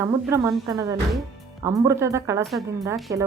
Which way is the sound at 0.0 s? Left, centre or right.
Centre.